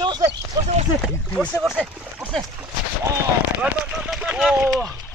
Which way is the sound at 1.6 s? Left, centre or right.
Centre.